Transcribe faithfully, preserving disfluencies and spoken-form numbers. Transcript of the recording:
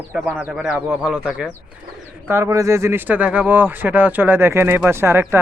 বানাতে পারে, আবহাওয়া ভালো থাকে। তারপরে যে জিনিসটা দেখাবো সেটা হচ্ছে দেখেন এই পাশে আরেকটা।